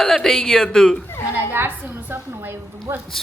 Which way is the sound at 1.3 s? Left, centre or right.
Right.